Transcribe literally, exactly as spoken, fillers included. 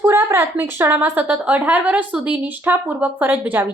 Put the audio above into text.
પુરા પ્રાથમિક શાળામાં સતત અઢાર વર્ષ સુધી નિષ્ઠાપૂર્વક ફરજ બજાવી.